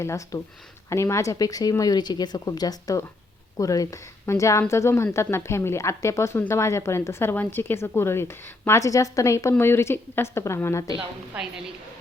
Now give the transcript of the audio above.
असतो आणि माझ्यापेक्षाही मयुरीची केस खूप जास्त कुरळीत. म्हणजे आमचा जो म्हणतात ना फॅमिली, आत्यापासून तर माझ्यापर्यंत सर्वांची केस कुरळीत. माझी जास्त नाही, पण मयुरीची जास्त प्रमाणात आहे. लावून फायनली.